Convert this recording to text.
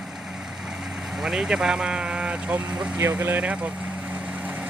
วันนี้จะพามาชมรถเกี่ยวกันเลยนะครับผม